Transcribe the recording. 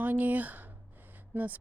Нас.